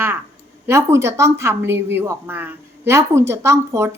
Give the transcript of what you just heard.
แล้วคุณจะต้องทำรีวิวออกมา แล้วคุณจะต้องโพสต์